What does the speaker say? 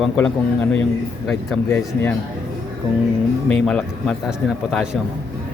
Ewan ko lang kung ano yung red cam guys niyan, kung may mataas din na potassium.